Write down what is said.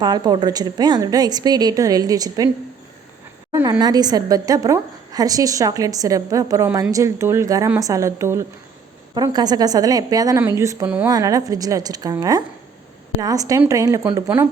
பால் powder வச்சுருப்பேன். அதோட expiry டேட்டும் அதில் எழுதி வச்சுருப்பேன். அப்புறம் நன்னாரி சர்பத்து, அப்புறம் Hershey's chocolate syrup, அப்புறம் மஞ்சள் தூள், கரம் மசாலா தூள், அப்புறம் கசகசா, அதெல்லாம் எப்போயாவது நம்ம யூஸ் பண்ணுவோம். அதனால் ஃப்ரிட்ஜில் வச்சுருக்காங்க. லாஸ்ட் டைம் ட்ரெயினில் கொண்டு போனால்.